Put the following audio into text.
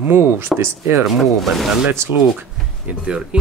Moves this air movement, and let's look into your.